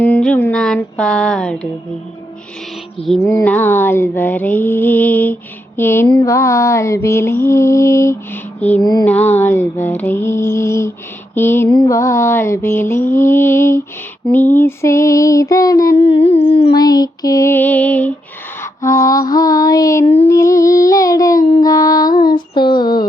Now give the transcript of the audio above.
என்றும் நான் பாடுவேன். இந்நாள் வரை என் வாழ்விலே, இந்நாள் வரை என் வாழ்விலே நீ செய்த நன்மைக்கே ஆஹா என்னில் அடங்கா.